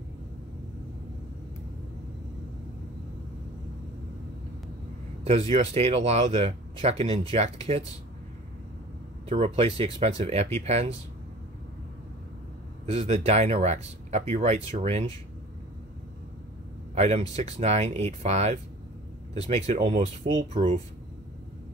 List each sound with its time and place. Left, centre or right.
5.5 s speech: right
9.3 s speech: right
12.8 s speech: right
16.9 s speech: right